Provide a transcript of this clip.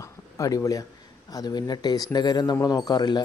അടിപൊളിയാണ്. അത് പിന്നെ ടേസ്റ്റിന്റെ കാര്യം നമ്മൾ നോക്കാറില്ല.